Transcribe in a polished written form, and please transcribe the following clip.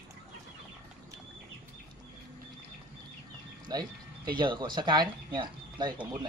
Đấy, cái giờ của Sky đấy nha. Đây có một này.